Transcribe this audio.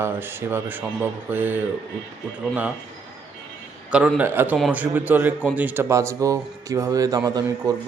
সেভাবে সম্ভব হয়ে উঠলো না, কারণ এত মানুষের ভিতরে কোন জিনিসটা বাঁচবো, কীভাবে দামাদামি করব।